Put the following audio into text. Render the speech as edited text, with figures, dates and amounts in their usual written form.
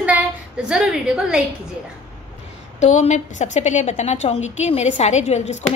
आए तो ज़रूर वीडियो को लाइक कीजिएगा। तो मैं सबसे पहले बताना चाहूँगी कि मेरे सारे ज्वेलरीज को मैं